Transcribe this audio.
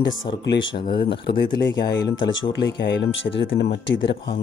Circulation, അതായത് ഹൃദയത്തിലേക്കായാലും തലച്ചോറിലേക്കായാലും ശരീരത്തിൻ്റെ മറ്റ് ഇതര ഭാഗങ്ങളിലേക്കായാലും.